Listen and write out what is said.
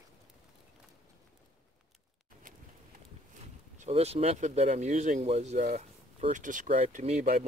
So this method that I'm using was first described to me by